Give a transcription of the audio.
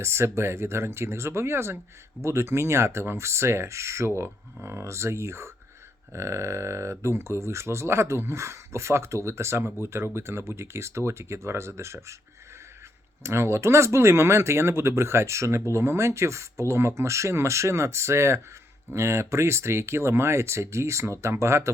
Себе від гарантійних зобов'язань, будуть міняти вам все, що за їх думкою вийшло з ладу. Ну, по факту, ви те саме будете робити на будь-якій СТО, тільки в два рази дешевше. От. У нас були моменти, я не буду брехати, що не було моментів поломок машин. Машина — це пристрій, який ламається дійсно, там багато.